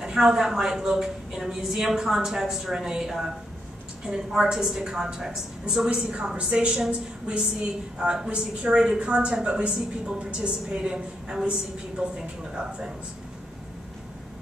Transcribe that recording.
And how that might look in a museum context or in an artistic context. And so we see conversations, we see curated content, but we see people participating and we see people thinking about things.